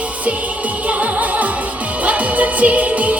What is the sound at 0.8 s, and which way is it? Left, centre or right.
Music, right.